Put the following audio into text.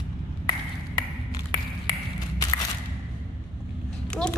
Ini.